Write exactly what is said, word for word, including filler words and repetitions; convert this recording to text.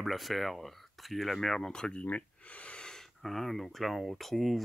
À faire, euh, trier la merde entre guillemets. Hein, donc là on retrouve.